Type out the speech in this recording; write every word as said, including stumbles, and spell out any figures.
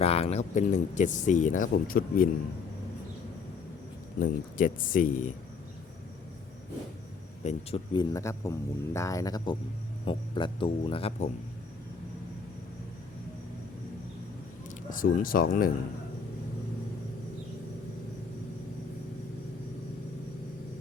รางนะครับเป็น หนึ่งเจ็ดสี่ นะครับผมชุดวิน หนึ่งเจ็ดสี่ เป็นชุดวินนะครับผมหมุนได้นะครับผม หก ประตูนะครับผม ศูนย์สองหนึ่ง